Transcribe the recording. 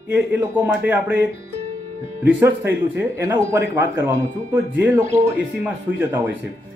એ લોકો માટે આપણે એક રિસર્ચ થયેલું છે, એના ઉપર એક વાત કરવાનો છું. તો જે લોકો એસીમાં સૂઈ જતા હોય છે.